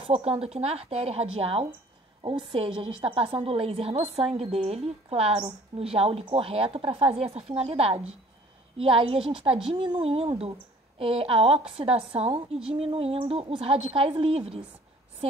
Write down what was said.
Focando aqui na artéria radial, ou seja, a gente está passando o laser no sangue dele, claro, no joule correto para fazer essa finalidade. E aí a gente está diminuindo a oxidação e diminuindo os radicais livres.